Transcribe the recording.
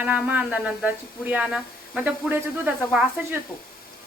आणा, मग नंदाची पुडी आणा, मग त्या पुड्याच्या दुधाचा वासच येतो.